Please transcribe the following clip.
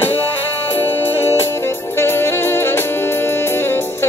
(no speech)